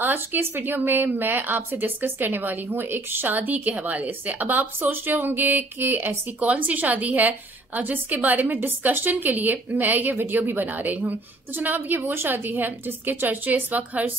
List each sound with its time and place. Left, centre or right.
0.0 s a woman's voice: right